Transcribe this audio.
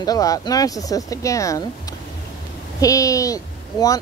A lot. Narcissist again. He wants.